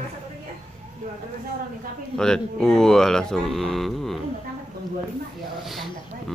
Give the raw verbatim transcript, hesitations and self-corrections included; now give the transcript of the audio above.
Wah, langsung. Hmm.